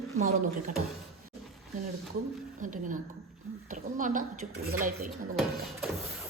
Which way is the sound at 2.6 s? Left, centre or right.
Right.